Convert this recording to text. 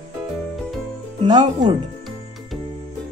Now wood.